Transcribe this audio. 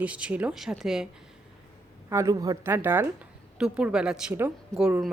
ছিল, সাথে আলু ভর্তা, ডাল। দুপুরবেলা ছিল গরুর।